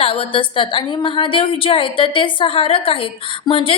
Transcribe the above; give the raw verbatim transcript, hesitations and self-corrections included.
लावत असतात. आणि महादेव जे आहेत तर ते सहारक आहेत, म्हणजे.